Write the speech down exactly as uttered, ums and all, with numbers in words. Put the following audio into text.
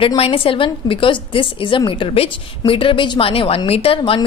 Minus L one because this is a meter bridge. Meter bridge माने one metre, one.